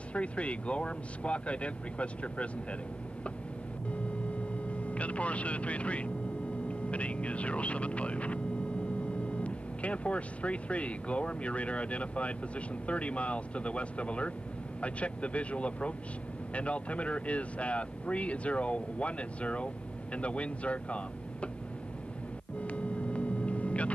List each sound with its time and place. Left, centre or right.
0.1 s speech: left
3.9 s a sound: left
6.7 s speech: left
22.6 s vehicle: left